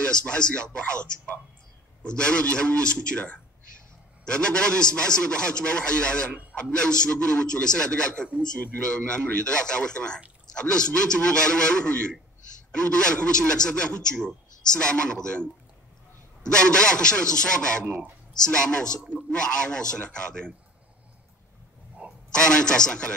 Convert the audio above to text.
Isbahaysiga Dooxada Jubba oo Daarood iyo Hawiye isku jira. Dabeedna qoladii isbahaysiga Dooxada Jubba waxay yidhaahdeen Cabdullaahi Yuusuf guriga jooga, isagaa dagaalka kugu soo duulay oo maamulaya, dagaalkaan war kama hayn. Cabdullahi Yusuf beentii buu qaadan waaya, wuxuu yidhi anigu dagaal kuma jirin, laakiin haddaan ku jiro sidaa ma noqdeen. Haddaanu dagaalka shalaytu soo qaadno sidaa ma noocaa ma uusan ekaadeen. Taana intaasaan kale.